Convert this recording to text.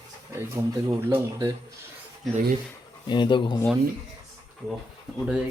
এই ঘুম থেকে উঠলাম, উঠে দেখি ইনি তো ঘুমননি, তো উঠে।